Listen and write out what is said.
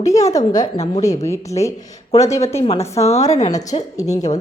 முடியாதவங்க நம்முடைய வீட்டிலே குலதெய்வத்தை மனசார நினச்சி நீங்கள் வந்து.